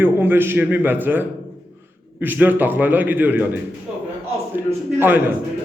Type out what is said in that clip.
15-20 metre 3-4 taklayla gidiyor yani. Çok yani az söylüyorsun, bilerek Aynen. az söylüyorsun.